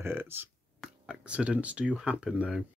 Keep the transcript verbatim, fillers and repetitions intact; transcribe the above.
Hurts. Accidents do happen though.